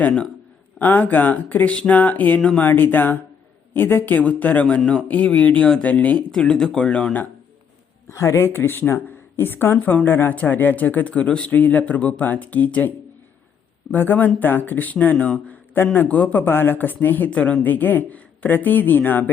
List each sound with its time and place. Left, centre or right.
0.8 s speech: left
4.8 s speech: centre
6.4 s speech: centre
8.0 s speech: left
13.9 s speech: left